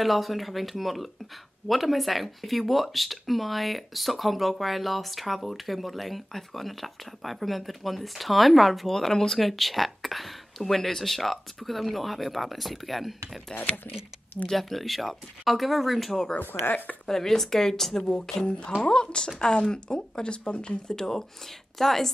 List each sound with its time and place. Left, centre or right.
0.0 s speech: centre
13.6 s speech: left
14.5 s speech: centre
16.3 s speech: left
17.1 s speech: centre
18.1 s speech: left
21.0 s speech: centre